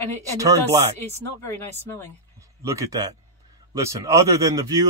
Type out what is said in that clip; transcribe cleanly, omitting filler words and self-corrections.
And it's turned black. It's not very nice smelling. Look at that. Listen, other than the view,